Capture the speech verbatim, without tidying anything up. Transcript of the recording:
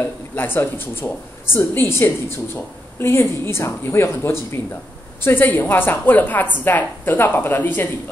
染色体出错，是粒线体出错。粒线体异常也会有很多疾病的。所以在演化上，为了怕子代得到爸爸的粒线体。